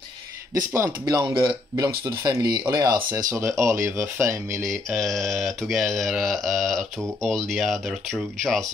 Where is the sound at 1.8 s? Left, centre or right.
Right.